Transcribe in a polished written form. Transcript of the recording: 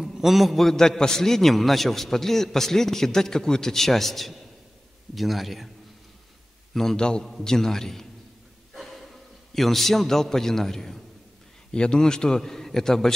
Он мог бы дать последним, начав с последних, и дать какую-то часть динария. Но он дал динарий. И он всем дал по динарию. Я думаю, что это большая